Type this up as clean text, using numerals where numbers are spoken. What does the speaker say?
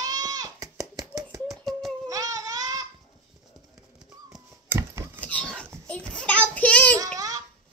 It's so pink.